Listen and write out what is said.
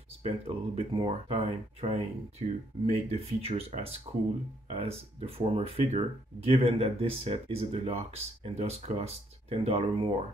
spent a little bit more time trying to make the features as cool as the former figure, given that this set is a deluxe and does cost $10 more.